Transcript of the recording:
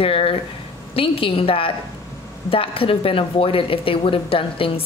They're thinking that that could have been avoided if they would have done things